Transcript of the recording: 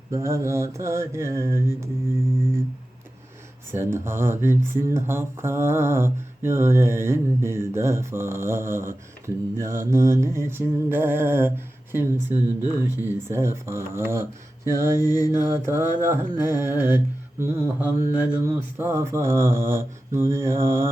Berata geldi. Sen Habibsin Hakka yüreğim bir defa. Dünyanın içinde kim sürdü ki sefa? Kainata rahmet Muhammed Mustafa. Nur.